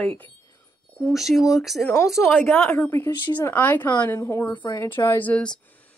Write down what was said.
Like, cool she looks. And also, I got her because she's an icon in horror franchises.